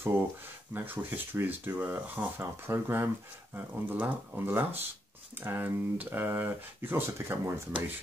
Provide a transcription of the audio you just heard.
For Natural Histories do a half-hour program on the louse, and you can also pick up more information.